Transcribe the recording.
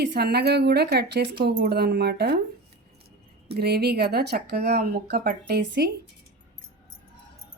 సన్నగా కూడా కట్ చేసుకోకూడదు అనమాట. గ్రేవీ కదా, చక్కగా ముక్క పట్టేసి.